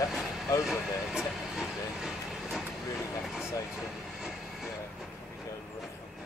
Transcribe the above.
Over there, technically, then you really have to say to them, yeah, can we go round?